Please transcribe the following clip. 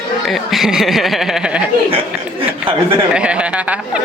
আমি তো।